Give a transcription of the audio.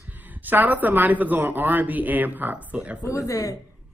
Shout out to Monty for doing R&B and pop so effortlessly. What was that?